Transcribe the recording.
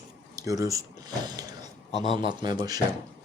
Görüyorsun. Ana anlatmaya başlayalım.